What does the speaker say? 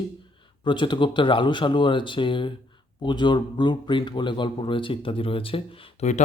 প্রচেত গুপ্তের রালু শালু রয়েছে, পুজোর ব্লু প্রিন্ট বলে গল্প রয়েছে, ইত্যাদি রয়েছে। তো এটা।